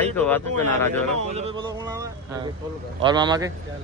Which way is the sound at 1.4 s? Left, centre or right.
Centre.